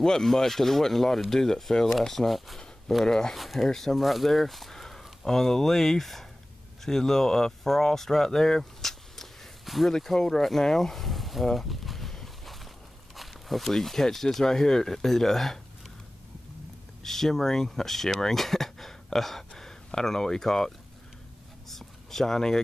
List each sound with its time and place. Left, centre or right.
0.0 s speech: centre
3.1 s speech: centre
3.3 s speech: centre
9.9 s speech: centre
11.4 s a sound: centre
13.1 s speech: centre
17.0 s speech: centre
21.6 s a sound: centre